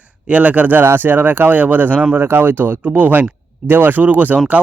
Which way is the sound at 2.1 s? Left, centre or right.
Right.